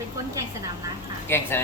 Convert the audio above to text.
เป็นคนแก่งสนามนางค่ะ แก่งส